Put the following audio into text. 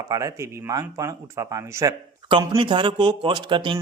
પાડે તેવી માંગ પણ ઉઠવા પામી છે. કંપની ધારકો કોસ્ટ કટિંગ.